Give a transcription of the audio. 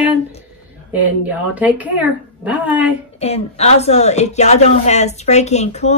And y'all take care. Bye. And also, if y'all don't have spray can cool.